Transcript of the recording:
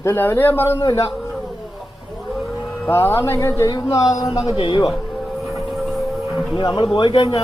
ഇത് ലെവൽ ചെയ്യാൻ പറയുന്നില്ല, സാധാരണ ഇങ്ങനെ ചെയ്യുന്ന അങ്ങ് ചെയ്യുക. ഇനി നമ്മൾ പോയി കഴിഞ്ഞാൽ.